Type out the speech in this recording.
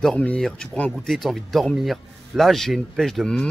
Dormir. Tu prends un goûter, tu as envie de dormir. Là, j'ai une pêche de.